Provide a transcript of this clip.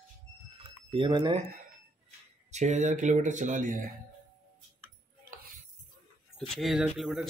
ये मैंने 6000 किलोमीटर चला लिया है। तो 6000 किलोमीटर।